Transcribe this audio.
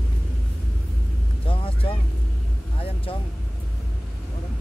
Jong, Mas Jong. Ayam Jong.